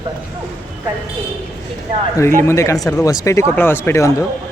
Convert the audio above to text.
ನೋಡಿ, ಇಲ್ಲಿ ಮುಂದೆ ಕಾಣಿಸ್ತಾ ಇರೋದು ಹೊಸಪೇಟೆ ಕೊಪ್ಪಳ ಹೊಸಪೇಟೆ ಒಂದು.